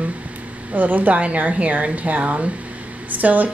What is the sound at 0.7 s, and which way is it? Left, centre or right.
A woman's voice, right.